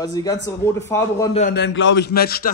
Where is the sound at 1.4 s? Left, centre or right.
Left.